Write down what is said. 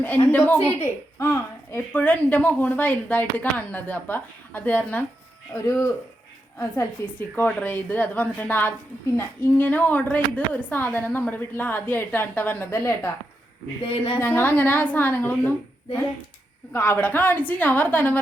എന്റെ മുഖം എപ്പോഴും എന്റെ മുഖമാണ് വലുതായിട്ട് കാണുന്നത്. അപ്പം അത് കാരണം ഒരു selfie stick order ചെയ്ത് അത് വന്നിട്ടുണ്ട്. പിന്നെ ഇങ്ങനെ ഓർഡർ ചെയ്ത് ഒരു സാധനം നമ്മുടെ വീട്ടിൽ ആദ്യമായിട്ടാണ് കേട്ടോ വന്നത്, അല്ലേ ഏട്ടാ? ഞങ്ങളങ്ങനെ ആ സാധനങ്ങളൊന്നും അവിടെ കാണിച്ച് ഞാൻ വർത്താനം.